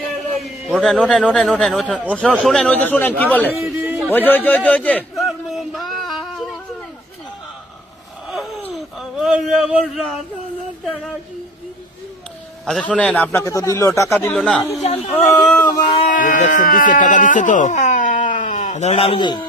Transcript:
ওঠেন ওঠেন ওঠেন ওঠেন ওঠেন, শোনেন, ওই যে শোনেন কি বলে, ওই যে ওই যে ওই যে ওই যে। আমার 7,000 টাকা। আচ্ছা শোনেন, আপনাকে তো দিল, টাকা দিল না? দেখছেন, দিচ্ছে, টাকা দিচ্ছে তো। ধরেন আমি দিই।